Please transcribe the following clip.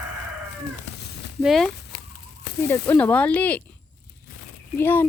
Be? Ay, dag oh, nabali. Gihan.